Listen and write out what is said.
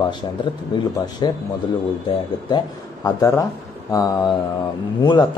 ಭಾಷೆ ಅಂದರೆ ತಮಿಳು ಭಾಷೆ ಮೊದಲು ಉದಯ ಆಗುತ್ತೆ. ಅದರ ಮೂಲತಃ.